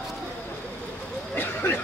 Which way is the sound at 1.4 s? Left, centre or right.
Left.